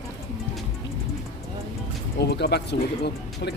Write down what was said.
Or we'll go back to, we'll probably.